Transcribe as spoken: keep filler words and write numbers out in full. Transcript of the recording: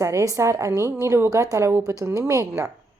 సరే సార్ అని నిలువుగా తల ఊపుతుంది మేఘ్న.